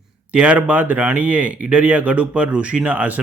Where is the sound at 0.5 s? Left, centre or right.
Right.